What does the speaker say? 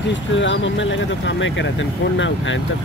राम हमें लगे तो काम करत हन, फोन ना उठाएं तब।